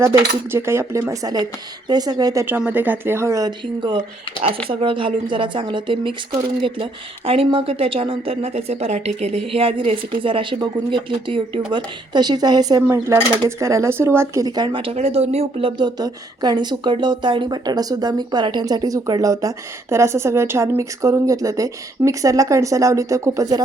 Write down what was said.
Basic जे काही आपले मसाले आहेत ते सगळे त्याच्यामध्ये घातले. हळद, हिंग असं सगळं घालून जरा चांगलं ते मिक्स करून घेतलं आणि मग त्याच्यानंतर ना त्याचे पराठे केले. हे आधी रेसिपी जराशी बघून घेतली होती यूट्यूबवर, तशीच आहे सेम म्हटल्यावर लगेच करायला सुरुवात केली, कारण माझ्याकडे दोन्ही उपलब्ध होतं. कणीस उकडलं होतं आणि बटाटासुद्धा मी पराठ्यांसाठीच उकडला होता. तर असं सगळं छान मिक्स करून घेतलं. ते मिक्सरला कणसं लावली तर खूपच जरा.